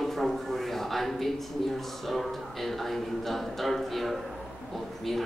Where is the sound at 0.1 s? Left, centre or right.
Centre.